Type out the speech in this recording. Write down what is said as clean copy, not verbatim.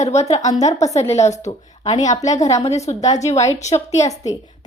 सर्वत्र अंधार पसरलेला असतो आणि आपल्या घरामध्ये सुद्धा जी वाईट शक्ती असते.